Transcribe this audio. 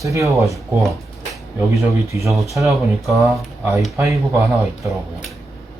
3여가지고 여기저기 뒤져서 찾아보니까 i5가 하나가 있더라고요.